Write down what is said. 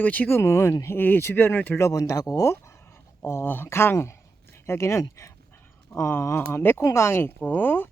그리고 지금은 이 주변을 둘러본다고 강, 여기는 메콩강이 있고.